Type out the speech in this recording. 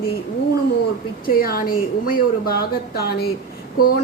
ஊனுமோர் பிச்சையானே உமையொரு பாகத்தானே.